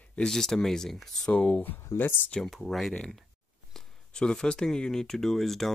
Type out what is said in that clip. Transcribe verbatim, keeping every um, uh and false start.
It's just amazing. So let's jump right in. So the first thing you need to do is download.